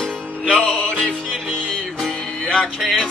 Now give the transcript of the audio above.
Lord, if you leave me, I can't.